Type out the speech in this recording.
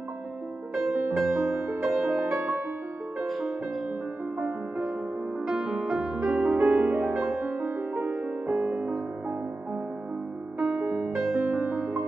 (no speech)